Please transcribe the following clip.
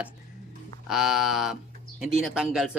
Hindi natanggal sa